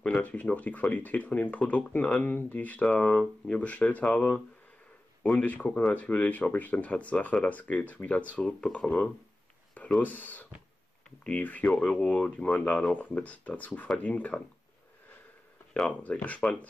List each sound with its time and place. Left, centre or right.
0.1 s speech: left
2.2 s speech: left
5.4 s speech: left
9.9 s speech: left
15.7 s speech: left